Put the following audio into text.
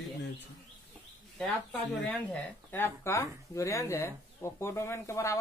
F का जो range है, एफ का जो रेंज है वो कोडोमेन के बराबर।